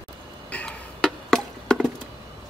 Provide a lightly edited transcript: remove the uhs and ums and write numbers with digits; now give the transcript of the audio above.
(no speech)